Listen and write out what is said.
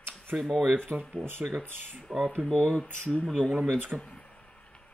5 år efter bor sikkert op imod 20 millioner mennesker.